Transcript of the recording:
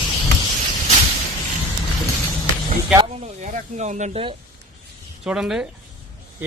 ఈ కేబుల్ ఏ రకంగా ఉందంటే చూడండి.